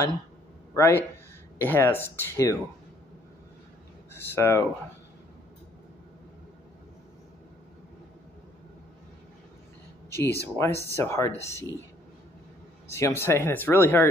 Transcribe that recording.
Right? It has two. So, geez, why is it so hard to see? See what I'm saying? It's really hard.